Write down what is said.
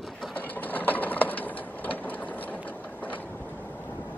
(no speech)